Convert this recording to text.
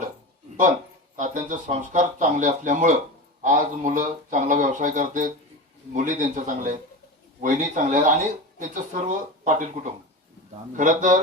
पण तात्यांचे संस्कार चांगले असल्यामुळं आज मुलं चांगला व्यवसाय करते, मुली त्यांच्या चांगल्या आहेत, वहिनी चांगल्या आहेत आणि त्यांचं सर्व पाटील कुटुंब खरं तर.